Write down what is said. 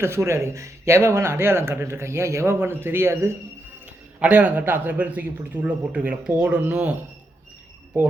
சூறையாடி எவன் வேணும் அடையாளம் கண்டுட்டு இருக்கான். ஏன் எவன் வேணும் தெரியாது? அடையாளம் கட்ட அத்தனை பேர் தூக்கி பிடிச்சி உள்ளே போட்டு போடணும்.